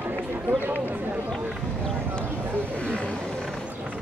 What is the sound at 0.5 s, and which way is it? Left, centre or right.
Speech, right.